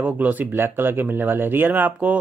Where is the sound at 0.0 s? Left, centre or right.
Right.